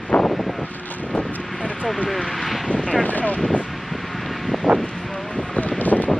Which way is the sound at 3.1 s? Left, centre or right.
Left.